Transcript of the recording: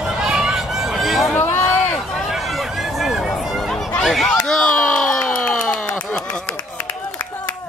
¡No!